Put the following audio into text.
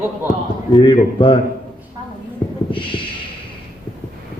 7번.